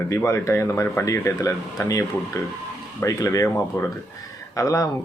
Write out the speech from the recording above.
Deepavali time இந்த மாதிரி பண்டிகை டயத்தில் தண்ணியை போட்டு பைக்கில் வேகமாக போகிறது, அதெல்லாம்.